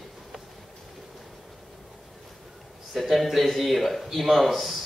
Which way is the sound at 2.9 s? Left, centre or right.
Centre.